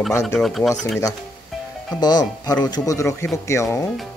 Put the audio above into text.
만들어 보았습니다. 한번 바로 줘보도록 해볼게요.